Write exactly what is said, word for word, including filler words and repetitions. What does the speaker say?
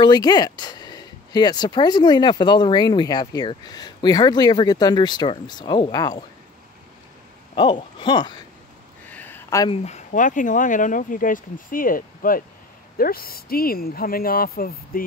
Rarely get. Yeah, surprisingly enough, with all the rain we have here, we hardly ever get thunderstorms. Oh, wow. Oh, huh. I'm walking along. I don't know if you guys can see it, but there's steam coming off of the